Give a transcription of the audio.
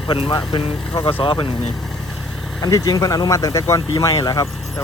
เพิ่นว่าเพิ่นธกสเพิ่นนี่ อันที่จริงเพิ่นอนุมัติตั้งแต่ก่อนปีใหม่แหละครับแต่